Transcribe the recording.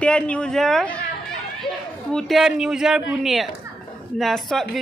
Ten user, Pu 10 user pu ni na short.